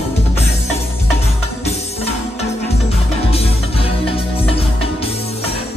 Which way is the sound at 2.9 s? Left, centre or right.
Left.